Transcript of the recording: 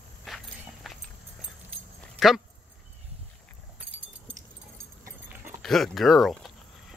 Come. Good girl.